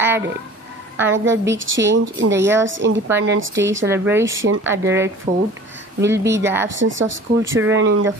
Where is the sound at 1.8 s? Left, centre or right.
Right.